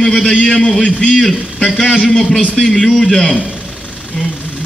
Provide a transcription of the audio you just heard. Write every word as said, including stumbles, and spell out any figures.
Ми видаємо в ефір та кажемо простим людям.